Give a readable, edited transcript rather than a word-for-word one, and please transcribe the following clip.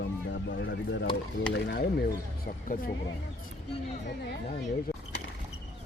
બરોડાથી પેલો લઈને આવ્યો મેહુલ, સખત છોકરો. ના, મેહુલ.